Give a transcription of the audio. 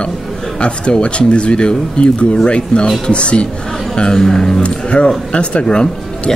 After watching this video, you go right now to see her Instagram.